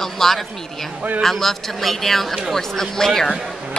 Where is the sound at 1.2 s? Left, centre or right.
Centre.